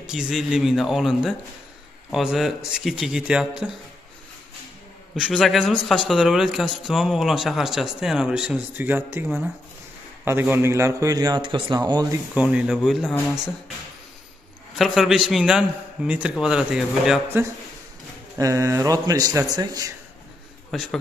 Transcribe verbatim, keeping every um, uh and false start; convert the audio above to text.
Ikki yuz ellik mingdan olindi. Hozir skidka ketyapti. Ushbu zakazimiz Qashqadaryo viloyati Kasbi tuman Mo'g'ulon shaharchasida. Yana bir ishimizni tugatdik mana. Podgonliklar qo'yilgan, otkoslarni oldik, gonliklar bo'ldi hammasi. Qirq qirq besh mingdan metr kvadratiga bo'lyapti. Rotmil ishlatsak.